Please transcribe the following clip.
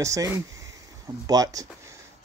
Missing, but